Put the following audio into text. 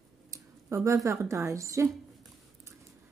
Au bavardage.